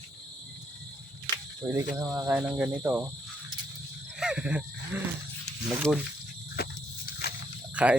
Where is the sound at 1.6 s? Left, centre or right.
Right.